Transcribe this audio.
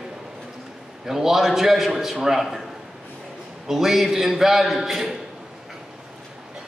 And a lot of Jesuits around here believed in values.